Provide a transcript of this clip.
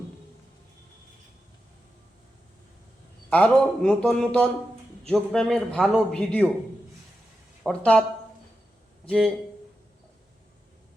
আরও নূতন নূতন যোগব্যায়ামের ভালো ভিডিও, অর্থাৎ যে।